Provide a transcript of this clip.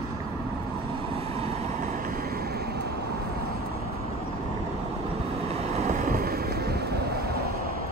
(no speech)